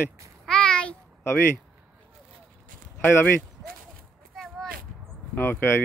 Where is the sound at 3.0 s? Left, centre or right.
Left.